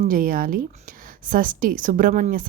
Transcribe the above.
చేయాలి. షష్ఠి సుబ్రహ్మణ్య.